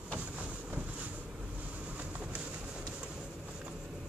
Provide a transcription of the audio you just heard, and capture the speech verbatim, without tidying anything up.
(no speech)